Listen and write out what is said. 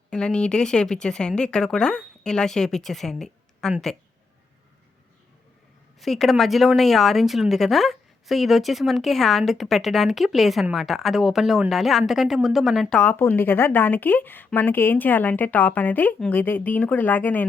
ఇలా నీట్గా షేప్ ఇచ్చేసేయండి. ఇక్కడ కూడా ఇలా షేప్ ఇచ్చేసేయండి, అంతే. సో ఇక్కడ మధ్యలో ఉన్న ఈ 6 ఇంచులు ఉంది కదా, సో ఇది వచ్చేసి మనకి హ్యాండ్కి పెట్టడానికి ప్లేస్ అనమాట. అది ఓపెన్లో ఉండాలి. అంతకంటే ముందు మనం టాప్ ఉంది కదా, దానికి మనకి ఏం చేయాలంటే టాప్ అనేది ఇది దీన్ని కూడా ఇలాగే నేను.